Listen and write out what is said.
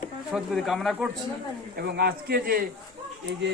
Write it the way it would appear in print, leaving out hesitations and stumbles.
সদ্গতি কামনা করছি। এবং আজকে যে এই যে।